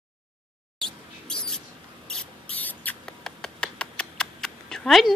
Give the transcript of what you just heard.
Trident.